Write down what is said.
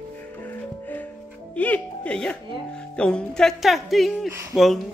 Yeah.